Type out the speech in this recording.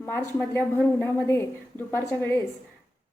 मार्चमधल्या भर उन्हामध्ये दुपारच्या वेळेस.